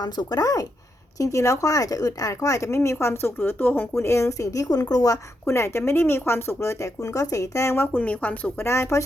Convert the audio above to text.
ความสุขก็ได้ จริงๆ แล้วเขาอาจจะอึดอัดเขาอาจจะไม่มีความสุขหรือตัวของคุณเอง สิ่งที่คุณกลัว คุณอาจจะไม่ได้มีความสุขเลย แต่คุณก็เสแสร้งว่าคุณมีความสุขก็ได้เพราะ